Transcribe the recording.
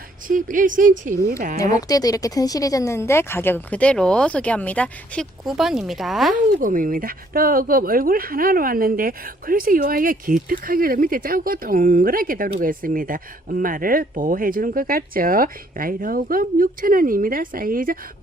11cm입니다. 네, 목대도 이렇게 튼실해졌는데 가격은 그대로 소개합니다. 19번입니다. 러우금입니다. 러우금 얼굴 하나로 왔는데 글쎄 요 아이가 기특하게 밑에 작고 동그랗게 다루고 있습니다. 엄마를 보호해주는 것 같죠? 이 아이 러우금 6,000원입니다. 사이즈.